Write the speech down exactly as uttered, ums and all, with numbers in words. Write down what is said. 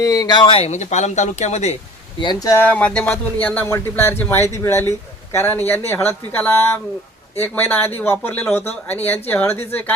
गाव आहे म्हणजे पालम तालुक्यामध्ये, यांच्या माध्यमातून यांना मल्टीप्लायरची माहिती मिळाली, कारण यांनी हळद पिकाला एक महिना आधी वापरलेलं होतं आणि यांची हळदीचे काय.